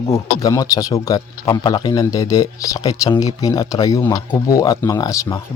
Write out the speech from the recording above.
Gamot sa sugat, pampalaki ng dede, sakit sa ngipin at rayuma, ubo at mga asma.